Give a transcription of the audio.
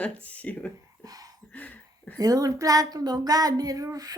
Od siły. I on tak nogami rusza.